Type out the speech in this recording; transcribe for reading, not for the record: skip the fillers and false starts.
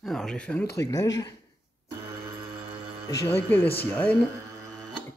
Alors j'ai fait un autre réglage. J'ai réglé la sirène.